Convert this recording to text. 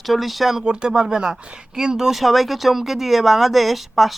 40 run করতে পারবে না, কিন্তু সবাইকে চমকে দিয়ে বাংলাদেশ 500।